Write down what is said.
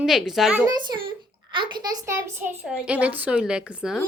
Ne güzel bir... Anne şimdi arkadaşlar bir şey söyleyeceğim. Evet, söyle kızım.